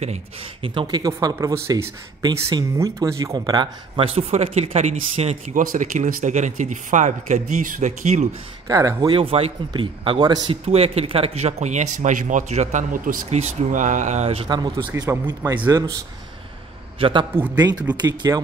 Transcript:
Diferente. Então o que que eu falo para vocês? Pensem muito antes de comprar, mas se tu for aquele cara iniciante que gosta daquele lance da garantia de fábrica, disso, daquilo, cara, Royal vai cumprir. Agora, se tu é aquele cara que já conhece mais de moto, já tá no motociclismo, já tá no motociclismo há muito mais anos, já tá por dentro do que que é.